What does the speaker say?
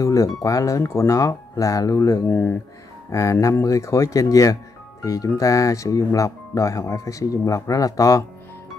Lưu lượng quá lớn của nó là lưu lượng 50 khối trên giờ, thì chúng ta sử dụng lọc đòi hỏi phải sử dụng lọc rất là to.